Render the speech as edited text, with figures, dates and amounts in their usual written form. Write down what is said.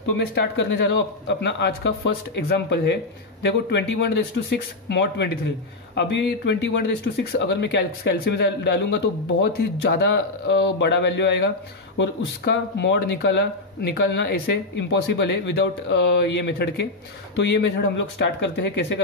तो मैं स्टार्ट करने जा रहा हूँ अपना आज का फर्स्ट एग्जाम्पल है। देखो 21 raise to 6 mod 23। अभी 21 रेस टू 6 अगर मैं कैलसी में डालूंगा तो बहुत ही ज़्यादा बड़ा वैल्यू आएगा और उसका मॉड निकालना ऐसे इम्पॉसिबल है विदाउट ये मेथड के। तो ये मेथड हम लोग स्टार्ट करते हैं। कैसे?